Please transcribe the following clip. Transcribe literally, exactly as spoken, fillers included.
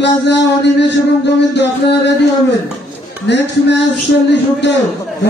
Plaza, Animesh এবং গোবিন্দ, আপনারা ready হবেন। নেক্সট ম্যাচ চল্লিশ ঊর্ধ্ব।